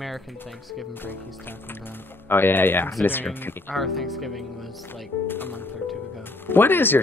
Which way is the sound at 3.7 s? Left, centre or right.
Centre.